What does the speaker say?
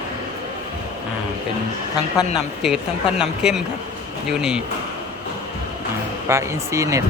เป็นทั้งพันธุ์น้ำจืดทั้งพันธุ์น้ำเค็มครับ อยู่นี่ ปลาอินทรีเน็ต